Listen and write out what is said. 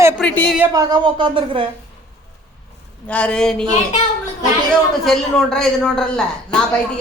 எப்படி டிவியே பார்க்காம உட்காந்துருக்குற? யாரு நீ? கேட்டா உங்களுக்கு ஒன்று செல்லு நோண்டுற, இது நோண்டுறல்ல, நான் பைத்தியம்.